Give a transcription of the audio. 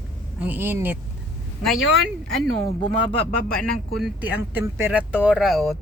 Ang init. Ngayon, ano, bumaba-baba ng kunti ang temperatura, oh.